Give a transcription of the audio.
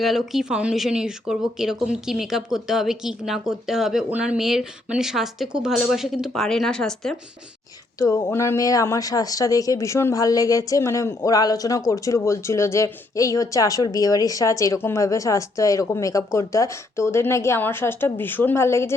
গেল কী foundation use করবো, কীরকম কী মেকআপ করতে হবে, কী না করতে হবে। ওনার মেয়ের মানে সাজতে খুব ভালোবাসে, কিন্তু পারে না সাজতে। তো ওনার মেয়ের আমার সাজটা দেখে ভীষণ ভাল লেগেছে। মানে ওরা আলোচনা করছিল, বলছিল যে এই হচ্ছে আসল বিয়েবাড়ির সাজ, এরকমভাবে সাজতে হয়, এরকম মেকআপ করতে হয়। তো ওদের নাকি আমার সাজটা ভীষণ ভাল লেগেছে।